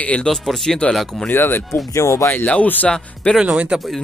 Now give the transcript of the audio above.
El 2% de la comunidad del PUBG Mobile la usa, pero el 90,